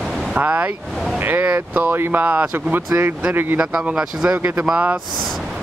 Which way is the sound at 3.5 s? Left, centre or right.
Centre.